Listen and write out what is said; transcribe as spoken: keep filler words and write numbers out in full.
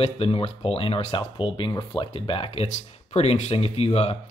With the North Pole and our South Pole being reflected back. It's pretty interesting. If you uh,